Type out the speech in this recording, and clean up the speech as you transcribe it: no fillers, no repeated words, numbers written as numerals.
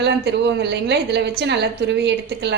எல்லாம் துருவோம் இல்லைங்களா, இதில் வச்சு நல்லா துருவி எடுத்துக்கலாம்.